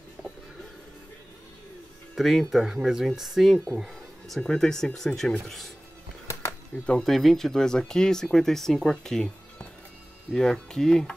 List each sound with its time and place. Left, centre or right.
2.1 s speech: centre
4.4 s speech: centre
6.7 s speech: left
7.1 s speech: centre
10.3 s speech: centre